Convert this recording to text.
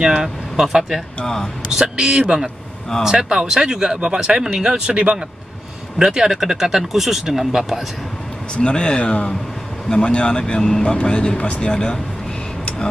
Wafat ya. Sedih banget. Saya tahu, saya juga bapak saya meninggal sedih banget. Berarti ada kedekatan khusus dengan bapak saya. Sebenarnya ya namanya anak dengan bapak ya, jadi pasti ada.